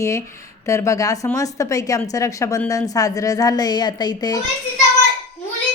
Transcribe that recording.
आहे. तर बघा, असं मस्तपैकी आमचं रक्षाबंधन साजरं झालं आहे. आता इथे.